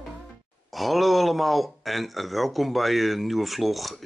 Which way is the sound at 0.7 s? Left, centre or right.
Centre.